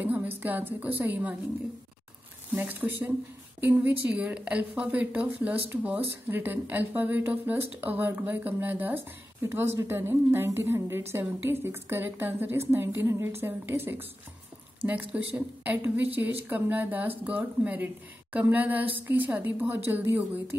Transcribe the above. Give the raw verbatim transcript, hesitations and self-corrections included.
हम इसके answer को सही मानेंगे। Next question, in which year Alphabet of Lust was written? Alphabet of Lust, a work by Kamala Das, it was written in nineteen hundred seventy six. Correct answer is nineteen hundred seventy six. Next question, at which age Kamala Das got married? Kamala Das की शादी बहुत जल्दी हो गई थी।